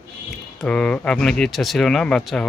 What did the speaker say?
তো আপনার কি ইচ্ছা ছিল না বাচ্চা?